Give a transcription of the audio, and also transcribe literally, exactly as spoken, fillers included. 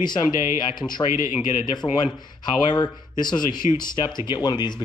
Someday I can trade it and get a different one. However, this was a huge step to get one of these.